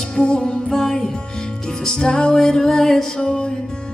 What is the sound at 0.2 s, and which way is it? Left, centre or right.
Music, left.